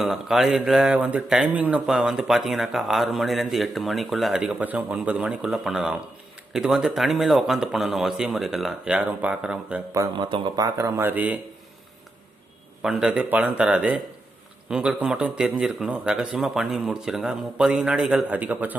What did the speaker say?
காலையில் வந்து டைமிங்னு வந்து பார்த்தீங்கன்னாக்கா 6 மணிலேருந்து 8 மணிக்குள்ளே, அதிகபட்சம் 9 மணிக்குள்ளே பண்ணலாம். இது வந்து தனிமையில் உட்காந்து பண்ணணும். வசிய முறைகள்லாம் யாரும் பார்க்குற மற்றவங்க பார்க்குற மாதிரி பண்ணுறது பலன் தராது. உங்களுக்கு மட்டும் தெரிஞ்சிருக்கணும். ரகசியமாக பண்ணி முடிச்சிருங்க. 30 வினாடிகள் அதிகபட்சம்.